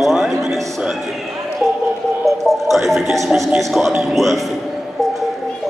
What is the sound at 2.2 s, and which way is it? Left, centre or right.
A man's voice, centre.